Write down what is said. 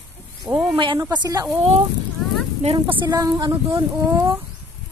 Oh, may ano pa sila, oh. Meron pa silang ano doon, oh.